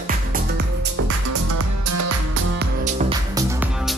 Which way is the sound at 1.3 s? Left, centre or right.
Right.